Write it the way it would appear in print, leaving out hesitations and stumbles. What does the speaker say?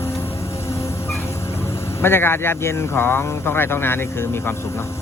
บรรยากาศยามเย็นของท้องไร่ท้องนานี่คือมีความสุขเนาะ